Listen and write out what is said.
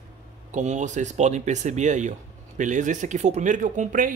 Como vocês podem perceber aí, ó. Beleza? Esse aqui foi o primeiro que eu comprei.